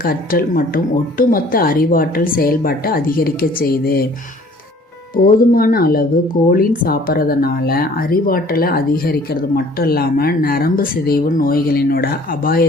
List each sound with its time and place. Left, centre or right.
0.0 s speech: left
5.1 s speech: left